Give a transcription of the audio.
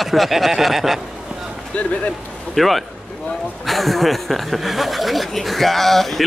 You're right. You